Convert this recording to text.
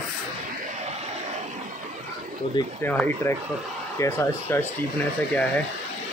तो देखते हैं भाई ट्रैक पर कैसा इसका स्टीपनेस है, क्या है।